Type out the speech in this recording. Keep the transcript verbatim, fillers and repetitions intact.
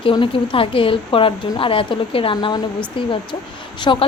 কেউ না কেউ থাকে হেল্প করার জন্য। আর এত লোকের রান্না মানে বুঝতেই পারছো। সকাল।